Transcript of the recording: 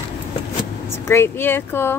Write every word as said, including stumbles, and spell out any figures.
It's a great vehicle.